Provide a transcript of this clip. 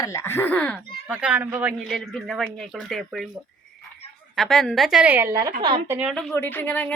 അല്ല, ഇപ്പൊ കാണുമ്പോ ഭംഗിയില്ലേലും പിന്നെ ഭംഗിയായിക്കോളും തേപ്പ് കഴിയുമ്പോ. അപ്പൊ എന്താ വെച്ചാലേ എല്ലാരും പ്രാർത്ഥനയോടും കൂടിയിട്ട് ഇങ്ങനെ.